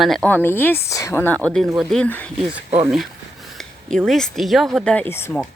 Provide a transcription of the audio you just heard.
Мене Омі є, вона один в один із Омі. І лист, і ягода, і смак.